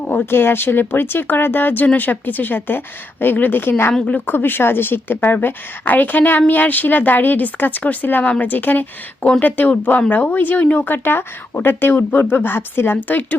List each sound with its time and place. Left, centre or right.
0.0 s speech: left